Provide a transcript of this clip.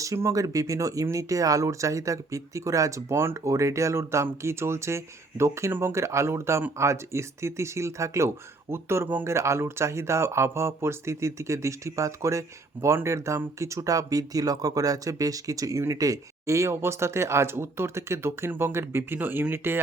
পশ্চিমবঙ্গের বিভিন্ন ইউনিটে আলুর চাহিদাকে ভিত্তি করে আজ বন্ড ও রেডি আলুর দাম কী চলছে? দক্ষিণবঙ্গের আলুর দাম আজ স্থিতিশীল থাকলেও উত্তরবঙ্গের আলুর চাহিদা, আবহাওয়া পরিস্থিতির দিকে দৃষ্টিপাত করে বন্ডের দাম কিছুটা বৃদ্ধি লক্ষ্য করা যাচ্ছে বেশ কিছু ইউনিটে। এই অবস্থাতে আজ উত্তর থেকে দক্ষিণবঙ্গের বিভিন্ন ইউনিটে।